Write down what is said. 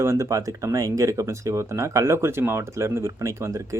வந்து பார்த்துக்கிட்டோம்னா எங்கே இருக்குது அப்படின்னு சொல்லி பார்த்தோம்னா கள்ளக்குறிச்சி மாவட்டத்திலேருந்து விற்பனைக்கு வந்திருக்கு.